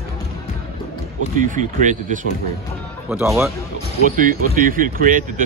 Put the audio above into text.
What do you feel created this one for you? What do I what? What do you feel created this